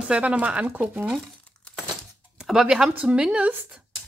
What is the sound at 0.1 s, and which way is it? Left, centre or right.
Speech, centre.